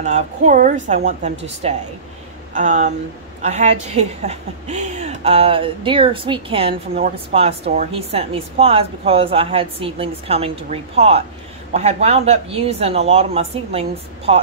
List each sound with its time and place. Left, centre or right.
0.0 s a woman's voice: right